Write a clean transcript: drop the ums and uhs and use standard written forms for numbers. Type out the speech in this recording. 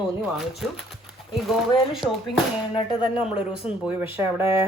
തോന്നി വാങ്ങിച്ചു. ഈ ഗോവയിൽ ഷോപ്പിംഗ് ചെയ്യാനായിട്ട് തന്നെ നമ്മളൊരു ദിവസം പോയി. പക്ഷേ അവിടെ